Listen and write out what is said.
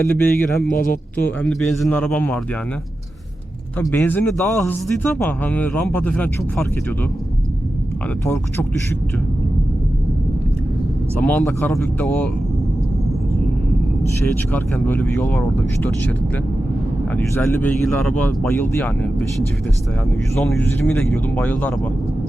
150 beygir hem mazotlu hem de benzinli arabam vardı yani. Tabi benzinli daha hızlıydı ama hani rampada falan çok fark ediyordu. Hani torku çok düşüktü. Zamanında Karabük'te o şeye çıkarken böyle bir yol var orada 3-4 şeritli. Yani 150 beygirli araba bayıldı yani 5. viteste. Yani 110-120 ile gidiyordum, bayıldı araba.